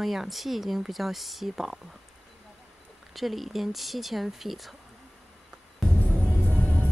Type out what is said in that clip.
氧气已经比较稀薄了，这里已经7000 feet。